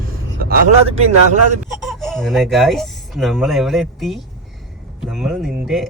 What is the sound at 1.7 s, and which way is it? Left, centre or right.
Speech, centre.